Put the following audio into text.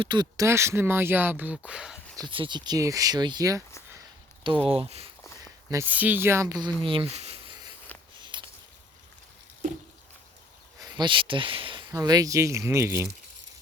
Тут теж нема яблук. Тут це тільки якщо є, то на цій яблуні. Бачите, але є й гнилі.